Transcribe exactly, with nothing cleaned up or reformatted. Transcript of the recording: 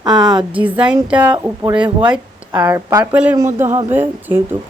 ডিজাইনটা উপরে হোয়াইট আর পার্পেলের মধ্যে হবে, যেহেতু।